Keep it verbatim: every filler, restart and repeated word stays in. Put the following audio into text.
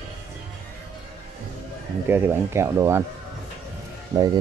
Bên kia thì bánh kẹo đồ ăn. Đây.